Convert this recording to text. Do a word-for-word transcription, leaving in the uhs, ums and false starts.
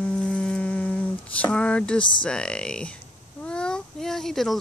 Mm, it's hard to say. Well, yeah, he did a little.